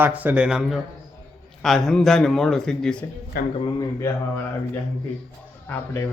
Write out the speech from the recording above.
શાક સડે ને આમ જો આ ધંધાને મોડું થઈ ગયું છે, કેમ કે મમ્મી બેહવાવાળા આવી જાય આપણે.